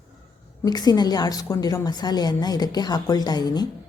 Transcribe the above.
ಮಿಕ್ಸಿನಲ್ಲಿ ಆಡಿಸ್ಕೊಂಡಿರೋ ಮಸಾಲೆಯನ್ನು ಇದಕ್ಕೆ ಹಾಕ್ಕೊಳ್ತಾ ಇದ್ದೀನಿ.